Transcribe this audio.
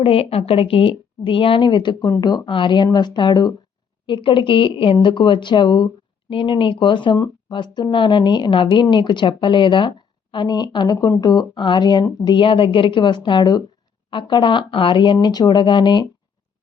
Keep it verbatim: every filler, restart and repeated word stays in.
అప్పుడే అక్కడికి దియాని వెతుక్కుంటూ ఆర్యన్ వస్తాడు. ఇక్కడికి ఎందుకు వచ్చావు? నేను నీ కోసం వస్తున్నానని నవీన్ నీకు చెప్పలేదా అని అనుకుంటూ ఆర్యన్ దియా దగ్గరికి వస్తాడు. అక్కడ ఆర్యన్ని చూడగానే.